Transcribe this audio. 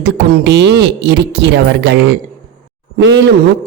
கொண்டே இருக்கிறவர்கள். மேலும்.